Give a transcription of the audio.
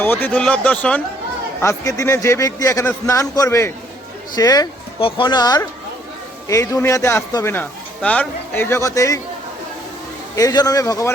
অতি দুর্লভ দর্শন। আজকের দিনে যে ব্যক্তি এখানে স্নান করবে সে কখনো আর এই দুনিয়াতে আসতে হবে না, তার এই জগতেই এই জন্মে ভগবান।